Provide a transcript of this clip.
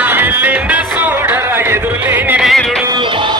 ఎల్లిండు చూడరా ఎదురులేని వీరుడు.